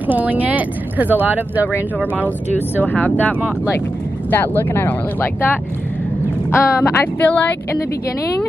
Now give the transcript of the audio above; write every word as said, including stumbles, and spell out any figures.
Pulling it, because a lot of the Range Rover models do still have that mo like that look, and I don't really like that. Um, I feel like in the beginning,